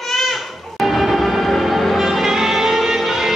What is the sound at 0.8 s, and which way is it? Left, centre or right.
Train, centre.